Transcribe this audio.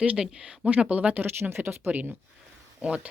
тиждень можна поливати розчином фітоспоріну. От.